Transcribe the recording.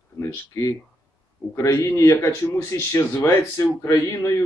книжки. Україні, яка чомусь іще зветься Україною.